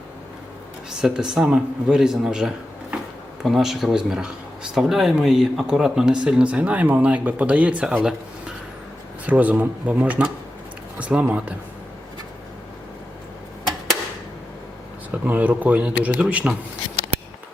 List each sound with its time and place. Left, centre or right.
1.0 s speech: centre
15.1 s speech: centre